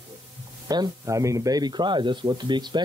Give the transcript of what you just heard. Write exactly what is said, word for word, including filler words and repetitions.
And I mean, a baby cries. That's what to be expected.